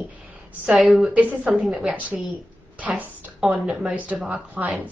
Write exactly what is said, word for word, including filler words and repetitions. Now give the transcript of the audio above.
So this is something that we actually test on most of our clients.